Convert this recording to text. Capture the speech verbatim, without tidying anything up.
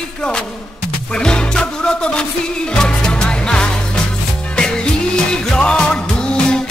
Ciclo fue mucho, duró todo un siglo y si aún hay más peligro.